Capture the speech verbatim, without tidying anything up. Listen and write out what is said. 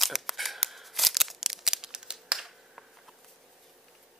Hop.